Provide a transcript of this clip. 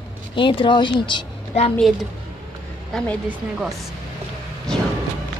Entra, ó, gente. Dá medo. Dá medo esse negócio. Aqui, ó.